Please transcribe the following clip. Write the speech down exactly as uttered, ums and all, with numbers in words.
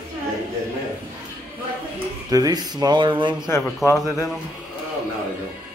Yes, yes, ma'am. Do these smaller rooms have a closet in them? Oh, no, they don't.